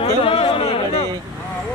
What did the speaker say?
क्यों बीच में खड़े?